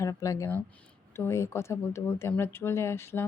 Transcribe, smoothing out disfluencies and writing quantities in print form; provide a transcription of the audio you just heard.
খারাপ লাগে না। তো এই কথা বলতে, বলতে আমরা চলে আসলাম।